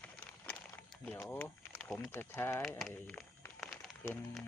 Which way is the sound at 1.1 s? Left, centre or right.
Centre.